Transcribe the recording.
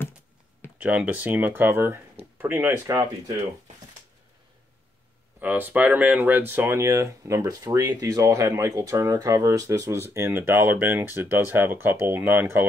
John Buscema cover. Pretty nice copy, too. Spider-Man Red Sonja, number 3. These all had Michael Turner covers. This was in the dollar bin because it does have a couple non-color